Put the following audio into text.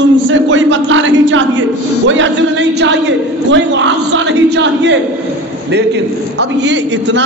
तुमसे कोई बदला नहीं चाहिए, कोई अजर नहीं चाहिए, कोई मुआवजा नहीं चाहिए। लेकिन अब ये इतना।